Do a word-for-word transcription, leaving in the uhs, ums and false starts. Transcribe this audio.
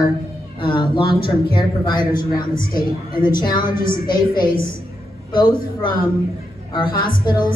Uh, long-term care providers around the state and the challenges that they face, both from our hospitals.